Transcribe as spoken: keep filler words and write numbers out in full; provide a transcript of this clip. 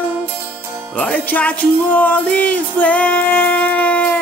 I try to all this way.